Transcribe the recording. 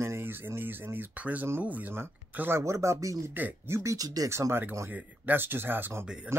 In these prison movies, man. Cause like, what about beating your dick? You beat your dick, somebody gonna hear you. That's just how it's gonna be.